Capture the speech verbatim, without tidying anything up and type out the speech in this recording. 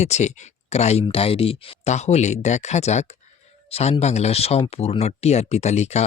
এসেছে crime diary. তাহলে দেখা যাক সান বাংলার সম্পূর্ণ টিআরপি তালিকা।